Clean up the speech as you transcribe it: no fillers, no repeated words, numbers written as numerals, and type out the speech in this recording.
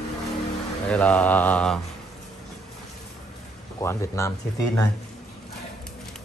Đây là quán Việt Nam City này.